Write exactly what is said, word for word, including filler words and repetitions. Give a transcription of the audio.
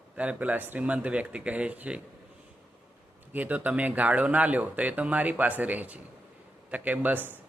ત્યારે પેલા શ્રીમંત વ્યક્તિ કહે છે કે તો તમે ગાળો ના લ્યો તો એ તો મારી પાસે રહે છે. તો કે બસ.